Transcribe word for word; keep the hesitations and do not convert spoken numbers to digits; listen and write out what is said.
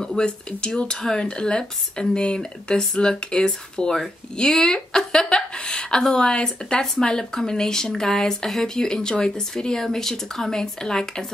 With dual toned lips, and then this look is for you. Otherwise, that's my lip combination, guys. I hope you enjoyed this video. Make sure to comment, like, and